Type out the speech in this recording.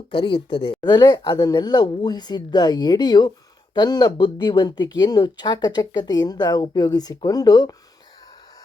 ಕರೆಯುತ್ತದೆ. ಮೊದಲೇ ಅದನ್ನೆಲ್ಲ ಊಹಿಸಿದ್ದ ಏಡಿಯು ತನ್ನ ಬುದ್ಧಿವಂತಿಕೆಯನ್ನು ಚಾಕಚಕ್ಯತೆಯಿಂದ ಉಪಯೋಗಿಸಿಕೊಂಡು.